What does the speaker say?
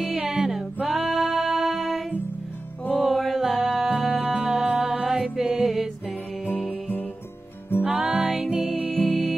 And a bike, or life is vain. I need.